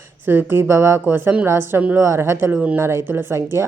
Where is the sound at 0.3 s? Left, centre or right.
Right.